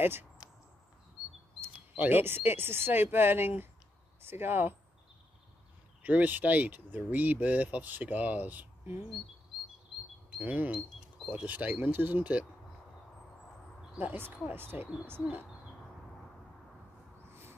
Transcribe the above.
It's a slow burning cigar. Drew Estate, the rebirth of cigars. Quite a statement, isn't it? That is quite a statement, isn't it?